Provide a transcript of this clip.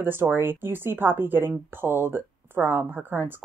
The story, you see Poppy getting pulled from her current